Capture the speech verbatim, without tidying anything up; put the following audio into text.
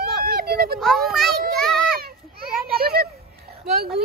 Dia dapet. Oh my God. Bagus.